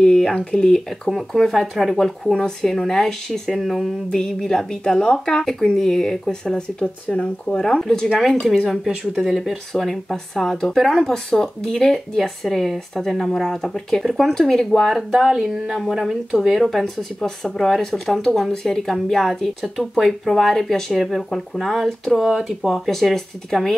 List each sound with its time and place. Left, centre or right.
0.0 s speech: centre
1.1 s speech: centre
4.1 s speech: centre
9.1 s speech: centre
9.8 s speech: centre
15.0 s speech: centre
22.1 s speech: centre
22.8 s speech: centre